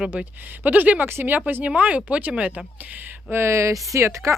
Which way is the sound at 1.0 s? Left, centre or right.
Right.